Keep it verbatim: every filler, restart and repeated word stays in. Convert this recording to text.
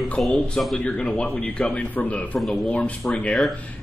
Cold, something you're gonna want when you come in from the from the warm spring air.